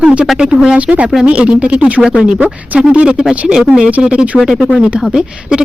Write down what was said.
নিচের পাটটা একটু হয়ে আসবে, তারপর আমি এই ডিমটাকে একটু ঝুড়া করে নিব। ছাঁকনি দিয়ে দেখতে পাচ্ছেন এরকম নেড়ে চেড়ে এটাকে ঝুড়া টাইপের করে নিতে হবে। তো এটা।